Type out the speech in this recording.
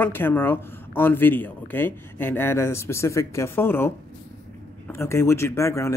Front camera on video, okay, and add a specific photo, okay, widget background.